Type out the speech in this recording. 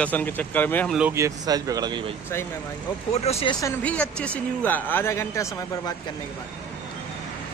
Session के चक्कर में हम लोग की एक्सरसाइज बिगड़ गई भाई। सही में भाई, और फोटो सेशन भी अच्छे से नहीं हुआ आधा घंटा समय बर्बाद करने के बाद।